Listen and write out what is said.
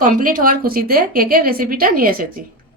Complete হওয়ার খুশিতে কেকের রেসিপিটা নিয়ে এসেছি।